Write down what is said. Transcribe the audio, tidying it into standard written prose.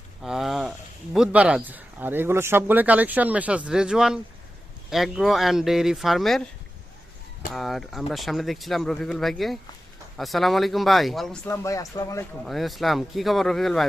বুধবার আজ। আর এগুলো সবগুলো collection Messrs Rezwan agro and dairy ফার্মের। আর আমরা সামনে দেখছিলাম রফিকুল ভাইকে। আসসালামু আলাইকুম ভাই। ওয়ালাইকুম আসসালাম ভাই, আসসালামু আলাইকুম। ওয়ালাইকুম আসসালাম। কি খবর রফিকুল ভাই?